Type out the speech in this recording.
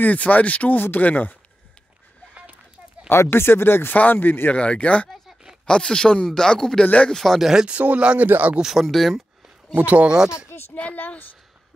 Die zweite Stufe drinne. Aber du bist ja wieder gefahren wie ein Irrer, gell? Hast du schon der Akku wieder leer gefahren? Der hält so lange, der Akku von dem Motorrad. Ich hab die schneller.